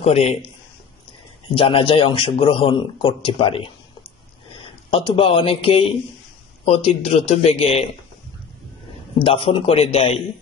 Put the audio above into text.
করে জানাজায় অংশগ্রহণ করতে পারে, অথবা অনেকেই অতি দ্রুত বেগে দাফন করে দেয়।